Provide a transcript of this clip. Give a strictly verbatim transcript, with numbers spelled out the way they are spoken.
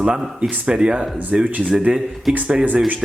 Xperia Z üç izledi. Xperia Z üçte.